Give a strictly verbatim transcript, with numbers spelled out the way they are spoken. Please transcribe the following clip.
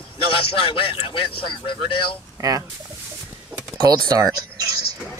No, that's where I went. I went from Riverdale. Yeah. Cold start.